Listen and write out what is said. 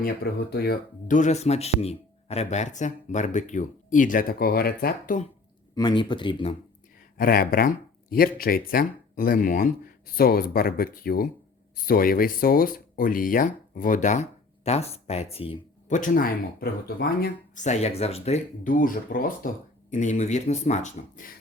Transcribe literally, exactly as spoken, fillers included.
Я приготую дуже смачні реберця барбекю. І для такого рецепту мені потрібно ребра, гірчиця, лимон, соус барбекю, соєвий соус, олія, вода та спеції. Починаємо приготування. Все як завжди, дуже просто і неймовірно смачно.